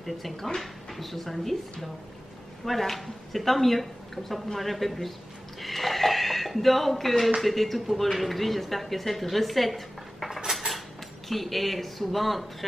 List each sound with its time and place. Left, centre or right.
0.0 s speech: centre
5.6 s a sound: centre
7.3 s speech: centre
10.6 s cutlery: right
11.2 s speech: centre